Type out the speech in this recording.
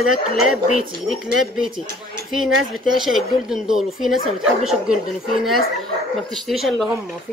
ده كلاب بيتي، دي كلاب بيتي. في ناس بتعشق ال golden دول، وفي ناس ما بتحبش ال golden، وفي ناس ما بتشتريش الا هم، وفي.